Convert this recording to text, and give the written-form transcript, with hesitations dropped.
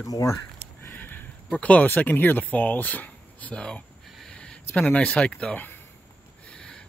More. We're close. I can hear the falls. So it's been a nice hike though.